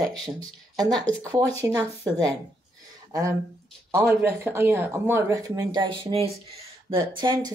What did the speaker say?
Sections, and that was quite enough for them. I reckon, you know, my recommendation is that 10 to